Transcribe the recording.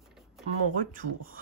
mon retour.